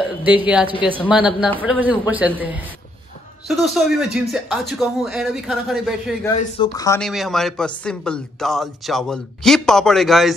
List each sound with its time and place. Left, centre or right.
0.0 s speech: centre
3.6 s speech: centre
6.3 s speech: left
6.7 s speech: centre